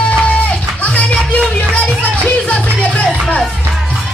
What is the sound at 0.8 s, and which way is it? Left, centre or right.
Music, left.